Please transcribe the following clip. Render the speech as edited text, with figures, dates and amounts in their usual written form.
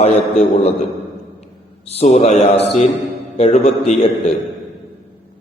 ആയത്ത് ഉള്ളത്. സൂറ യാസീൻ 78.